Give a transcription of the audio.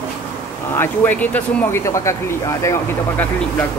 Cuai kito semuo kito pakai klip. Tengok kito pakai klip belako.